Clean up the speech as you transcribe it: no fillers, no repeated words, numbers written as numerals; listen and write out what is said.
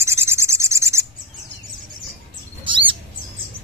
(no speech)